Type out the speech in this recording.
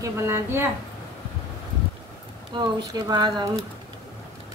के बना दिया। तो उसके बाद हम।